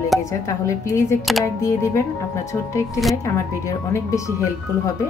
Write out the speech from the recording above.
লেগে যায় তাহলে প্লিজ একটি লাইক দিয়ে দিবেন। আপনার ছোট্ট একটি লাইক আমার ভিডিওর অনেক বেশি হেল্পফুল হবে।